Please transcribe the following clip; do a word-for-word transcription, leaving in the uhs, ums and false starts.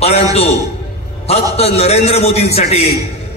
परंतु फक्त नरेंद्र मोदींसाठी.